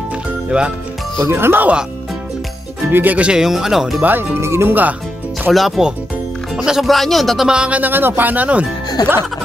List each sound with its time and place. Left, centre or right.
0.5 s speech: centre
1.2 s speech: right
2.9 s speech: right
3.3 s speech: centre
4.0 s speech: right
4.4 s speech: right
5.5 s speech: centre
6.5 s speech: centre
6.9 s speech: centre
7.4 s speech: centre
7.8 s speech: right
9.0 s speech: left